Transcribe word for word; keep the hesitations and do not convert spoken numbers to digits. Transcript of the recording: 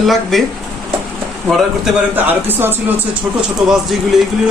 লাগবে অর্ডার করতে পারেন। তো আরো কিছু আছিল হচ্ছে ছোট ছোট বাস যেগুলি, এগুলি।